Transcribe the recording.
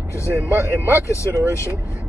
Because in my consideration,